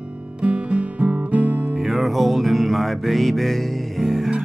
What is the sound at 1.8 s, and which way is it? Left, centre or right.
Music, centre.